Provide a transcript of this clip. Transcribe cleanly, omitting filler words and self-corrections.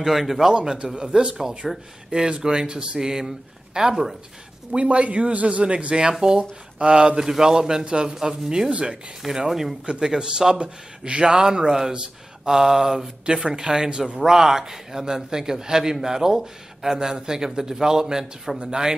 Ongoing development of this culture is going to seem aberrant. We might use as an example the development of music, you know, and you could think of sub-genres of different kinds of rock, and then think of heavy metal, and then think of the development from the